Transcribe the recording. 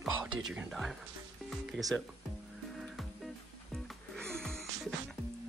Oh, dude, you're gonna die. Take a sip.